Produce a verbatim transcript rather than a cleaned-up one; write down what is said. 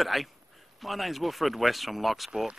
G'day, my name's Wilfred West from Lochsport.